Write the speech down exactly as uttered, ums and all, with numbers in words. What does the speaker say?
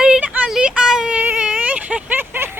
बहीण आली आहे.